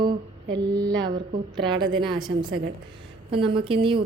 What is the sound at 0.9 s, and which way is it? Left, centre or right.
A woman's voice, centre.